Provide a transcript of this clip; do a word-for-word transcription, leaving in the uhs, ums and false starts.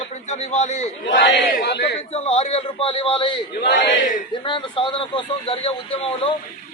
Pension ఇవ్వాలి. కొత్త పింఛన్లు ఆరు వేల రూపాయలు ఇవ్వాలి. డిమాండ్ సాధన కోసం జరిగే ఉద్యమంలో.